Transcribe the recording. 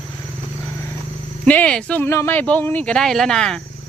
นี่ซุ่มหน่อไม้บงนี่ก็ได้แล้วนะ